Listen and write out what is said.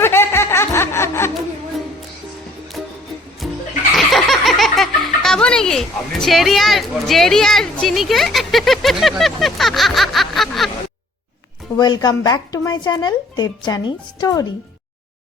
খাবো নাকি cherry R Jerry R চিনিকে? Welcome back to my channel Debjani story.